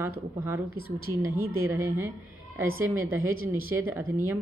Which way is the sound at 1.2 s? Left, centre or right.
Centre.